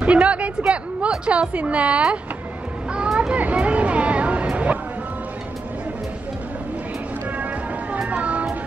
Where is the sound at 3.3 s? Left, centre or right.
Right.